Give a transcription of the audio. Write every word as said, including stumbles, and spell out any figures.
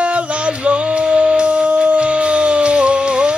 alone.